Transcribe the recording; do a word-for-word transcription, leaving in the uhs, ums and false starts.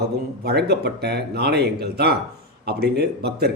வழங்கப்பட்ட நாணயங்கள் தான் அப்படின்னு பக்தர்கள்.